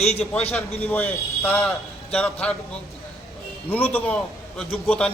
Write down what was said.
এই যে পয়সার বিনিময়ে তারা যারা থার্ড ন্যূনতম যোগ্যতা।